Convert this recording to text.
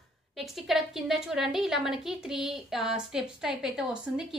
Next ఇక్కడ కింద చూడండి, ఇలా మనకి 3 స్టెప్స్ టైప్ అయితే వస్తుంది.